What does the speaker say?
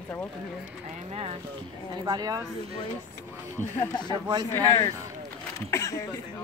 Are welcome here. Amen. Anybody else? Your voice. Your voice matters.